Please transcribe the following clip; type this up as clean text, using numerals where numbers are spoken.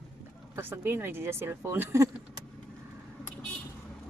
Tapos sabihin mo, di cellphone.